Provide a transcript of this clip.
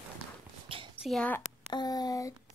So yeah,